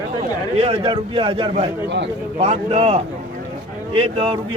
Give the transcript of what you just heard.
એ 1000 રૂપિયા, 1000 ભાઈ, 5, 10, એ 10 રૂપિયા.